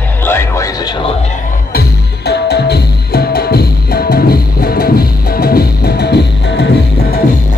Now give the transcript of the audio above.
Line वहीं से शुरू होती है।